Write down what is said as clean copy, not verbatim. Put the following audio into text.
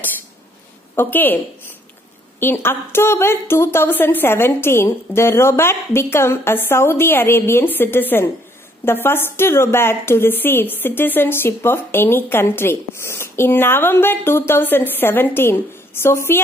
Okay. In October 2017, the robot became a Saudi Arabian citizen, the first robot to receive citizenship of any country. In November 2017, Sophia